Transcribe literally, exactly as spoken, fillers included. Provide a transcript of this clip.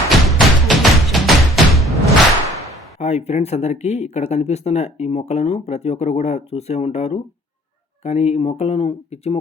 Hi friends అందరికీ, ఇక్కడ కనిపిస్తున్న ఈ మొక్కలను ప్రతి ఒక్కరు కూడా చూసే ఉంటారు. కానీ ఈ మొక్కలను పిచ్చి.